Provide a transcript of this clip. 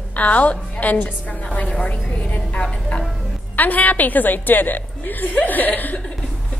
Out and just from that line you already created, out and up. I'm happy because I did it. You did it.